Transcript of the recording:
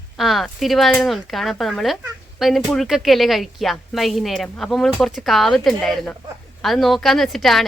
തിരുവാതിര നോൽക്കാണ്. അപ്പോൾ നമ്മൾ ഇന്ന് പുഴുക്കൊക്കെ അല്ലേ കഴിക്കുക വൈകുന്നേരം. അപ്പോൾ നമ്മൾ കുറച്ച് കാവത്തുണ്ടായിരുന്നു, അത് നോക്കാന്ന് വെച്ചിട്ടാണ്.